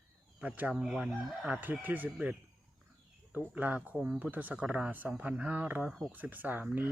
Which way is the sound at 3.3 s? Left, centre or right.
Right.